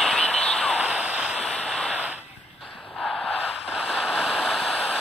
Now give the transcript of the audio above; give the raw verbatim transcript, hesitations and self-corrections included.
Enemy destroyed.